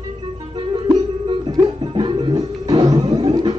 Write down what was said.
(no speech)